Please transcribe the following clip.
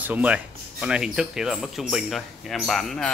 Số 10. Con này hình thức thì ở mức trung bình thôi. Em bán.